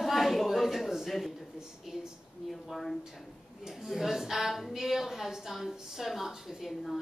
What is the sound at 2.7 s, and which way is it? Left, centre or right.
Speech, centre.